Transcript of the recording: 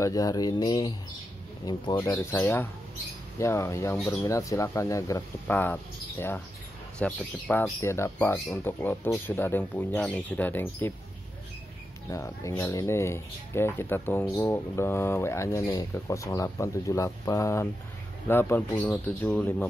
Aja hari ini info dari saya ya. Yang berminat silakan ya, gerak cepat ya. Siapa cepat dia dapat. Untuk Lotus sudah ada yang punya nih, sudah ada yang keep. Nah, tinggal ini. Oke, kita tunggu WA nya nih ke 0878 857.